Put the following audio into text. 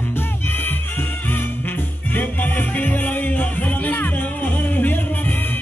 ¿Qué más le pide la vida? Solamente le va a bajar el fierro.